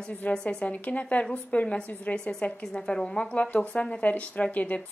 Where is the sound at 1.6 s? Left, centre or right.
Centre.